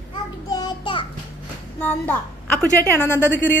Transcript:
നന്ദ. അക്കുച്ചേട്ടയാണോ നന്ദ അത് കീറി?